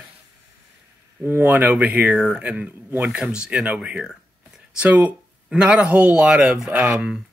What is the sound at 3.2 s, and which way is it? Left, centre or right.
Speech, centre.